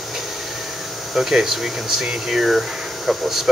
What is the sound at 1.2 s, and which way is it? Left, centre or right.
Speech, centre.